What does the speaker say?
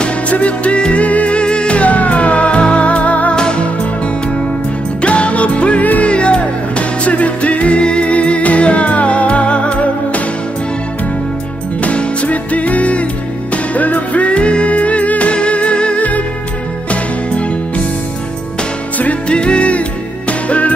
Цветы, голубые цветы, цветы любви, цветы.